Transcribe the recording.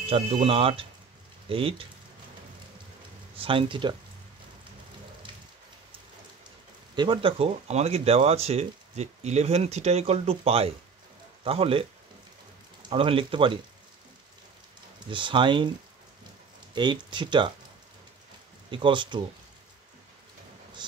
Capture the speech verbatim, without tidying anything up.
চার দুগুণ আট, eight sine theta. এবার দেখো, আমাদেরকে দেওয়া আছে যে eleven theta equal to pi। তাহলে আমরা এখানে লিখতে পারি যে sine eight theta equals to।